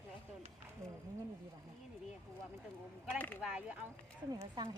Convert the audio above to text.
ต้น เออ มีเงินดีๆ ว่ะ นี่ดีๆ กูว่ามันต้องอม กำลังสิว่าอยู่ เอา ซึ่งเขาสั่ง